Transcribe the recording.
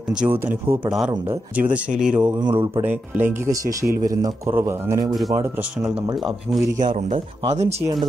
ജീവിതത്തിൽ അനുഭവപ്പെടാറുണ്ട്. ജീവിതശൈലി രോഗങ്ങൾ ഉൾപ്പെടെ ലൈംഗിക ശേഷിയിൽ വരുന്ന കുറവ്, അങ്ങനെ ഒരുപാട് പ്രശ്നങ്ങൾ നമ്മൾ അഭിമുഖീകരിക്കാറുണ്ട്. ആദ്യം ചെയ്യേണ്ടത്